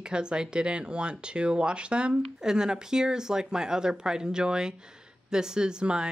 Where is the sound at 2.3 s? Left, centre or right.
Centre.